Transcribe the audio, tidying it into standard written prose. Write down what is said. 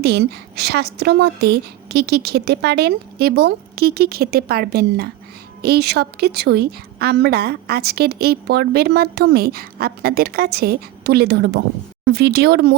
দিন শাস্ত্রমতে কী কী খেতে পারেন এবং কী কী খেতে পারবেন না, এই সব কিছুই আমরা আজকের এই পর্বের মাধ্যমে আপনাদের কাছে তুলে ধরব। ভিডিওর।